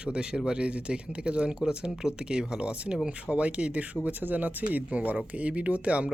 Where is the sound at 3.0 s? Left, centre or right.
Right.